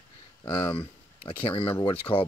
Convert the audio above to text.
I can't remember what it's called.